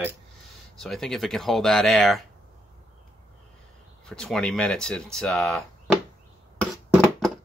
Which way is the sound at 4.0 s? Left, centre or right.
Centre.